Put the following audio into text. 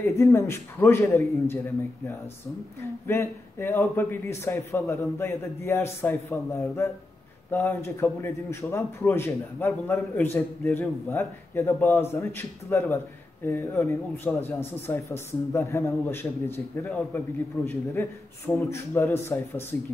Edilmemiş projeleri incelemek lazım. Ve Avrupa Birliği sayfalarında ya da diğer sayfalarda daha önce kabul edilmiş olan projeler var. Bunların özetleri var ya da bazılarının çıktıları var. Örneğin Ulusal Ajans'ın sayfasından hemen ulaşabilecekleri Avrupa Birliği projeleri sonuçları sayfası gibi.